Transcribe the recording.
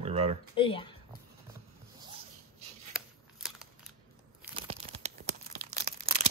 We, Ryder? Yeah.